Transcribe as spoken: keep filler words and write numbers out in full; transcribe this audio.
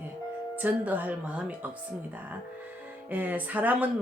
예, 전도할 마음이 없습니다. 예, 사람은.